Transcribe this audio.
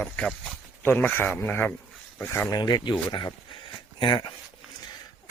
กับต้นมะขามนะครับมะขามยังเล็กอยู่นะครับ นะฮะ